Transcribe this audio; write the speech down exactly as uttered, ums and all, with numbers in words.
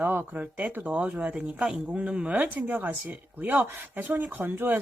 그럴 때 또 넣어줘야 되니까 인공 눈물 챙겨가시고요. 손이 건조해서.